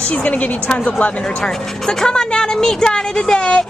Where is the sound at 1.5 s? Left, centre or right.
Centre.